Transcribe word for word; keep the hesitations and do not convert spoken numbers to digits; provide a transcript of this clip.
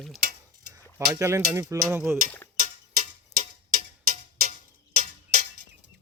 வாய்க்காலையும் தண்ணி ஃபுல்லாக தான் போகுது.